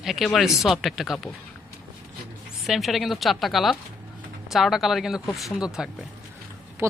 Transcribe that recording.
একেবারে সফট একটা কাপড়। সেম শাড়ি কিন্তু চারটা কালার, চারটা কালার কিন্তু খুব সুন্দর থাকবে।